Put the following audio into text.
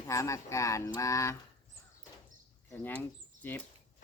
ถามอาการว่า ก็ยังเจ็บ